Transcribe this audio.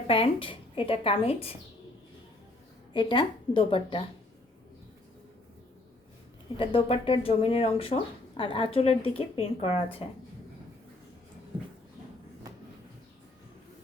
Pant, এটা কামিজ, এটা দোপাট্টা। এটা দোপাট্টার জমিনের অংশ আর আঁচলের দিকে প্রিন্ট করা আছে।